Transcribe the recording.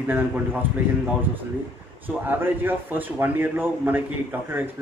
అనుకోండి, హాస్పిటలైజేషన్ కావాల్సి వస్తుంది. సో యావరేజ్గా ఫస్ట్ 1 ఇయర్లో మనకి డాక్టర్.